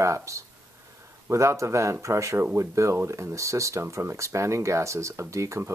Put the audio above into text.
Traps. Without the vent, pressure would build in the system from expanding gases of decomposing.